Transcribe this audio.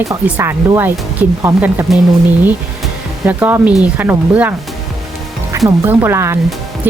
กรอกอีสานด้วยกินพร้อมกันกับเมนูนี้ แล้วก็มีขนมเบื้อง ขนมเบื้องโบราณที่